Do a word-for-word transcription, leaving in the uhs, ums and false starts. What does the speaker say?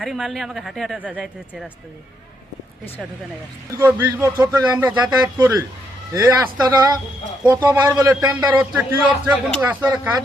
ভারী মাল নিয়ে আমাকে হাঁটে হাঁটে যা- যাইতে হচ্ছে রাস্তা দিয়ে, রিক্সা ঢুকে নাই রাস্তা। দীর্ঘ বিশ বছর থেকে আমরা যাতায়াত করি। এই রাস্তাটা কতবার বলে টেন্ডার হচ্ছে, কি হচ্ছে, কিন্তু রাস্তার কাজ।